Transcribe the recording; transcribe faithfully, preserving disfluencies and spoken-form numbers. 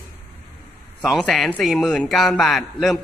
สองแสนสี่หมื่นเก้าพัน บาทเริ่ม